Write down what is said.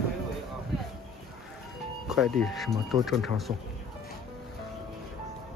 快递什么都正常送。